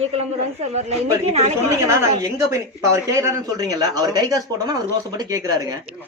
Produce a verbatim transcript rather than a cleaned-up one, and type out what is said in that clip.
கிழமை தாங்க சார் வரணும். இன்னைக்கு இப்ப இப்படி சொன்னீங்கன்னா நாங்க எங்க போய், இப்ப அவர் கேக்குறாருன்னு சொல்றீங்கல்ல, அவர் கை காசு போட்டோம்னா அவர் ரோசப்பட்டு கேக்குறாருங்க.